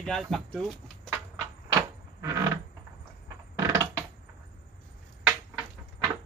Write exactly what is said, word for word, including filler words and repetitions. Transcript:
Égal partout.